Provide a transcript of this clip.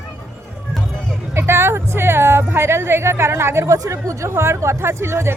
এটা হচ্ছে ভাইরাল জায়গা, কারণ আগের বছরে পুজো হওয়ার কথা ছিল।